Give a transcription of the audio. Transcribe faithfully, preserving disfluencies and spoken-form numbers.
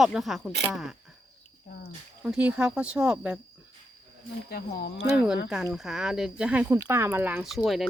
อบนะคะ คุณป้า จ้า บางทีเขาก็ชอบแบบ มันจะหอมมาก ไม่เหมือนกันค่ะ เดี๋ยวจะให้คุณป้ามาล้างช่วยเลย